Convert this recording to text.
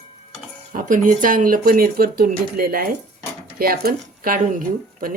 आपण हे चांगलं पनीर परतून घेतलेलं आहे, हे आपण काढून घेऊ पनीर.